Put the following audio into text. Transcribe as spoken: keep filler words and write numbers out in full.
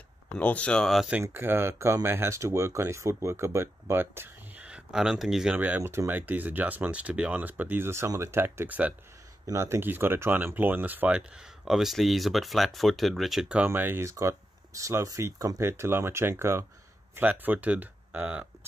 And also, I think uh, Commey has to work on his footwork a bit, but I don't think he's gonna be able to make these adjustments, to be honest. But these are some of the tactics that, you know, I think he's got to try and employ in this fight. Obviously, he's a bit flat-footed, Richard Commey. He's got slow feet compared to Lomachenko, flat-footed, uh,